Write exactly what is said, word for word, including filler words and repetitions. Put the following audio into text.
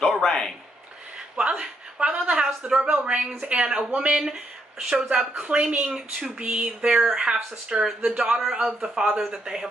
Door rang. While, while they're at the house, the doorbell rings and a woman shows up claiming to be their half-sister, the daughter of the father that they have